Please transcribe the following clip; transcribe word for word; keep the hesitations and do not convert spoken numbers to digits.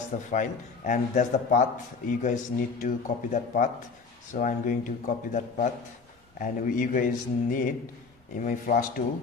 The file, and that's the path. You guys need to copy that path. So I'm going to copy that path, and you guys need in my flash tool.